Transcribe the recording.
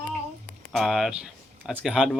আর আজকে হাট।